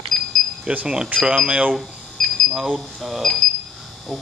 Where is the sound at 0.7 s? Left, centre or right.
Right.